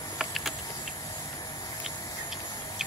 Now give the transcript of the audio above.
(no speech)